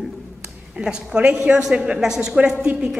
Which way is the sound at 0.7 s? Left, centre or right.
Centre.